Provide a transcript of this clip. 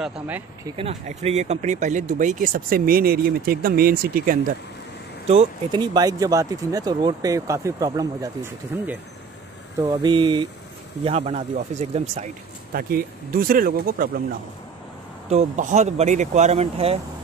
रहा था मैं, ठीक है ना। एक्चुअली ये कंपनी पहले दुबई के सबसे मेन एरिया में थी, एकदम मेन सिटी के अंदर। तो इतनी बाइक जब आती थी ना तो रोड पे काफ़ी प्रॉब्लम हो जाती थी, समझे। तो अभी यहाँ बना दी ऑफिस एकदम साइड, ताकि दूसरे लोगों को प्रॉब्लम ना हो। तो बहुत बड़ी रिक्वायरमेंट है।